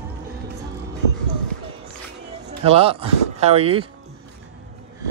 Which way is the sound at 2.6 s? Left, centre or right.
Centre.